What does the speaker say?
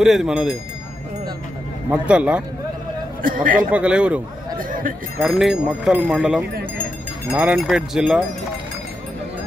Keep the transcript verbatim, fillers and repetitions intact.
ఊరేది మనది? మక్తల్లా? మక్తల్ పక్కల ఊరు? కర్ణి, మక్తల్ మండలం, నారాయణపేట జిల్లా.